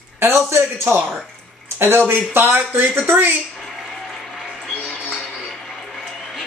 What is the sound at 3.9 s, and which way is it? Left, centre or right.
Applause, centre.